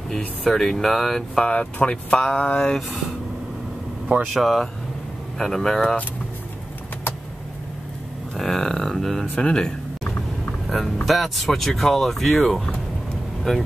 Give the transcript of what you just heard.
E39 525, Porsche, Panamera, and an Infiniti. And that's what you call a view in